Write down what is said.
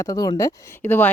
കൊണ്ട് ഇത്.